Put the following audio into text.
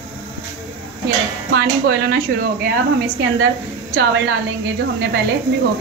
ये पानी बॉयल होना शुरू हो गया। अब हम इसके अंदर चावल डालेंगे जो हमने पहले भिगो।